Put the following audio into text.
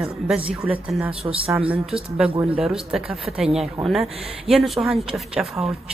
በዚህ 2ና 3 ሳምንት ውስጥ በጎንደር ውስጥ ከፍተኛ የሆነ የንጹሐን ጭፍጨፋዎች።